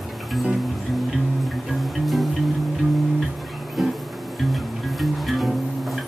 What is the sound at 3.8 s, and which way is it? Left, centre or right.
Music, centre.